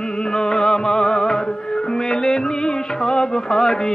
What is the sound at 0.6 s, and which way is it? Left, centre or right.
Music, centre.